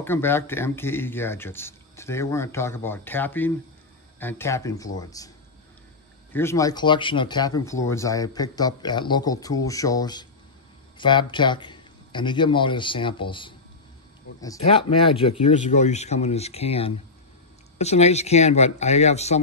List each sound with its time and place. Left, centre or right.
0.0 s speech: centre
6.3 s speech: centre